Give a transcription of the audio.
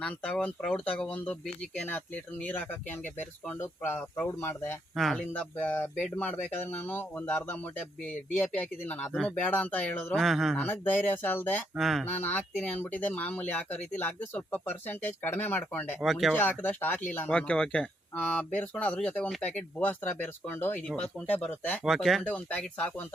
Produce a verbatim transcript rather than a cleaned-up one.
ನಾನು ತಗೊಂಡ್ ಪ್ರೌಡ್ ತಗೊಬಂದು ಬೀಜಕ್ಕೇನೆ ಹತ್ತು ಲೀಟರ್ ನೀರ್ ಹಾಕಕ್ಕೆ ಹಂಗೆ ಬೆರೆಸ್ಕೊಂಡು ಪ್ರೌಡ್ ಮಾಡಿದೆ. ಹಾ. ಅಲ್ಲಿಂದ ಬೆಡ್ ಮಾಡ್ಬೇಕಾದ್ರೆ ನಾನು ಒಂದ್ ಅರ್ಧ ಮೂಟೆ D A P ಹಾಕಿದ್ದೀನಿ ನಾನು. ಅದನ್ನು ಬೇಡ ಅಂತ ಹೇಳಿದ್ರು. ಹಾ ಹಾ ನನಗ್ ಧೈರ್ಯ ಸಾಲದೆ ಹಾ ನಾನು ಹಾಕ್ತೀನಿ ಅನ್ಬಿಟ್ಟಿದ್ದೆ. ಮಾಮೂಲಿ ಹಾಕೋ ರೀತಿಲಿ ಹಾಕ್ದೆ, ಸ್ವಲ್ಪ ಪರ್ಸೆಂಟೇಜ್ ಕಡಿಮೆ ಮಾಡ್ಕೊಂಡೆ. Okay. ಮುಂಚೆ ಹಾಕದಷ್ಟು ಹಾಕ್ಲಿಲ್ಲ ನಾನು. ಓಕೆ ಓಕೆ ಆ, ಬೆರೆಸ್ಕೊಂಡು ಅದ್ರ ಜೊತೆ ಒಂದ್ ಪ್ಯಾಕೆಟ್ ಭೂವಸ್ತ್ರ ಬೆರೆಸ್ಕೊಂಡು, ಇದು ಇಪ್ಪತ್ತು ಕುಂಟೆ ಬರುತ್ತೆ. ಓಕೆ. ಇಪ್ಪತ್ತು ಕುಂಟೆ ಒಂದ್ ಪ್ಯಾಕೆಟ್ ಸಾಕು ಅಂತ.